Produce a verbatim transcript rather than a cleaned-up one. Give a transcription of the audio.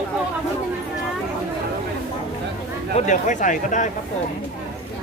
ก็เดี๋ยวค่อยใส่ก็ได้ครับผม